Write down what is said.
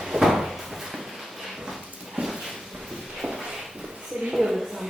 Сергій Олександрович.